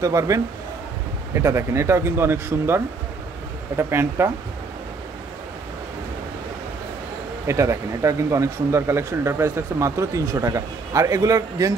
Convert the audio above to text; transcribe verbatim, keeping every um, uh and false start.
পারবেন। এটা দেখেন, এটাও কিন্তু অনেক সুন্দর। এটা প্যান্টটা, এটা দেখেন, এটা কিন্তু অনেক সুন্দর কালেকশন। এটার প্রাইস থাকছে মাত্র তিনশো টাকা। আর এগুলোর গেঞ্জি।